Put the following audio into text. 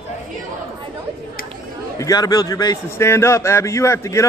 You got to build your base and stand up, Abby. You have to get up.